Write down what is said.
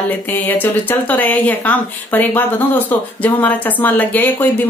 लेते हैं या चलो चल तो रहा ही है काम। पर एक बात बताऊं दोस्तों, जब हमारा चश्मा लग गया या कोई।